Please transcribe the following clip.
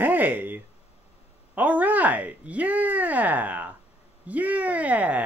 Hey! Alright! Yeah! Yeah!